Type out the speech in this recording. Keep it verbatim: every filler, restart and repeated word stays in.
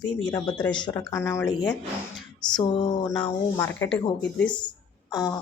Veerabhadreshwara ಖಾನಾವಳಿಗೆ. So ನಾವು ಮಾರ್ಕೆಟಿಗೆ ಹೋಗಿದ್ವಿ.